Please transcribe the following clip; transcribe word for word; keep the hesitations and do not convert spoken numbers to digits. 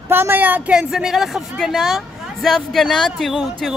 פעם היה, כן, זה נראה לך הפגנה, זה הפגנה, תראו, תראו.